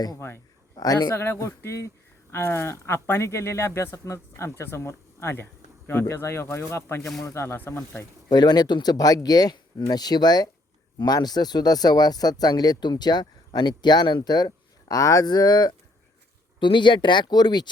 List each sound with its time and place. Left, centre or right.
0.8 s speech: left
1.1 s speech: left
7.4 s speech: left
8.3 s speech: left
16.6 s speech: left